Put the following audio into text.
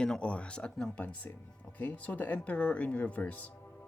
Ng oras at ng pansin. Okay? So, the Emperor in reverse.